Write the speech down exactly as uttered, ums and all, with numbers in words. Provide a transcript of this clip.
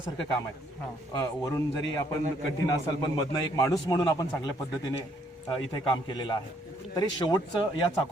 सारखं काम आहे. अ, वरून जरी आपण कठीण असाल, पण मधनं एक माणूस म्हणून आपण चांगल्या पद्धतीने अ, इथे काम केलेलं आहे. तरी शेवटचं या चाकू.